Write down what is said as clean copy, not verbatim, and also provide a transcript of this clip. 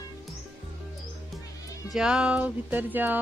जाओ भीतर जाओ।